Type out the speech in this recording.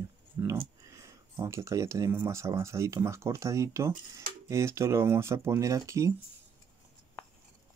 ¿No? Aunque acá ya tenemos más avanzadito, más cortadito. Esto lo vamos a poner aquí.